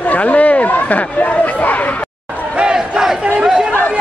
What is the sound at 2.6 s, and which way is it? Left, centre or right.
Crowd, centre.